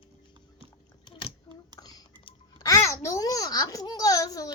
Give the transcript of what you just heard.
아, 너무 아픈 거여서.